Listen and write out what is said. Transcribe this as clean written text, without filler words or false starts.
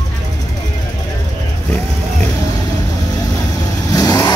(no speech)